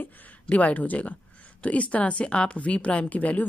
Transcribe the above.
Divide हो जाएगा। तो इस तरह से आप v prime की वैल्यू।